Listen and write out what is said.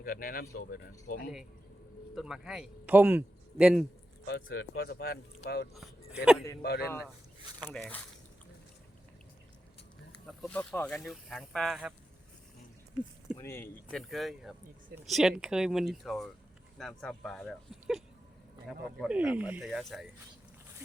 เกิดแนะนำตัวไปนั้นผม อันนี้ต้นหมักให้ ผมเด่น เป้าเสิร์ชข้อสะพานเป้าเด่นเป้าเด่น ทองแดงมาพบมาพอกันอยู่ถางป่าครับ มื้อนี้อีกเช่นเคยครับ อีกเส้น เช่นเคยมัน กินข้าวน้ำซ้ำปลาแล้วน้ำพักผ่อนตามอัธยาศัย